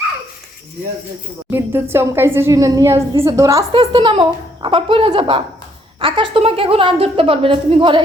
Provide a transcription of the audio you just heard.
বিদ্যুৎ চমকাইছে শুনে নিয়ে আস দিছে দৌড়। আস্তে আস্তে নামো, আবার পড়ে যাবা। আকাশ তোমাকে এখন আর ধরতে পারবে না, তুমি ঘরে।